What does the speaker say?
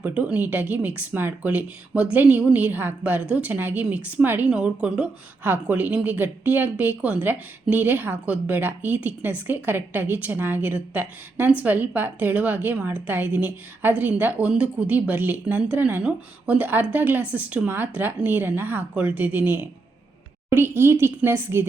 ಹಾಕ್ಬಿಟ್ಟು ನೀಟಾಗಿ ಮಿಕ್ಸ್ ಮಾಡ್ಕೊಳ್ಳಿ. ಮೊದಲೇ ನೀವು ನೀರು ಹಾಕಬಾರ್ದು, ಚೆನ್ನಾಗಿ ಮಿಕ್ಸ್ ಮಾಡಿ ನೋಡಿಕೊಂಡು ಹಾಕ್ಕೊಳ್ಳಿ. ನಿಮಗೆ ಗಟ್ಟಿಯಾಗಿ ಬೇಕು ಅಂದರೆ ನೀರೇ ಹಾಕೋದು ಬೇಡ. ಈ ಥಿಕ್ನೆಸ್ಗೆ ಕರೆಕ್ಟಾಗಿ ಚೆನ್ನಾಗಿರುತ್ತೆ. ನಾನು ಸ್ವಲ್ಪ ತೆಳುವಾಗೆ ಮಾಡ್ತಾಯಿದ್ದೀನಿ. ಅದರಿಂದ ಒಂದು ಕುದಿ ಬರಲಿ, ನಂತರ ನಾನು ಒಂದು ಅರ್ಧ ಗ್ಲಾಸಷ್ಟು ಮಾತ್ರ ನೀರನ್ನು ಹಾಕ್ಕೊಳ್ತಿದ್ದೀನಿ. ನೋಡಿ, ಈ ಥಿಕ್ನೆಸ್ಗಿದೆ.